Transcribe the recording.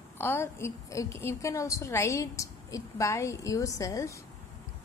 Or you can also write it by yourself.